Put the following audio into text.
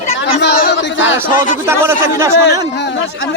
আমরা দেখছি। তারা সহযোগিতা করেছে কিনা শোনেন। হ্যাঁ।